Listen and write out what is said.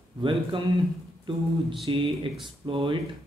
Welcome to JExploit.